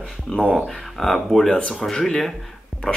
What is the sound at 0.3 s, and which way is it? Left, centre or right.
Speech, left.